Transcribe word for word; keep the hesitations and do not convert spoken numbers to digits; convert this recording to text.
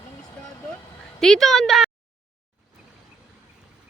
Dito, ang dami.